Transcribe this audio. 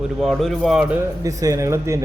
ഒരുപാട് ഒരുപാട് ഡിസൈനുകൾ എത്തിയിട്ടുണ്ട്.